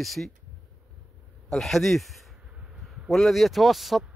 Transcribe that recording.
الحديث والذي يتوسط.